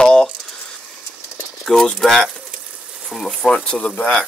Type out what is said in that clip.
Goes back from the front to the back.